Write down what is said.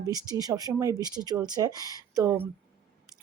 বৃষ্টি সবসময় বৃষ্টি চলছে। তো।